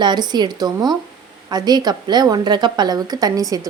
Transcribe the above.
அரிசி எடுத்தோமோ அதே கப்பில் 1.5 கப் அளவுக்கு தண்ணி சேர்த்து.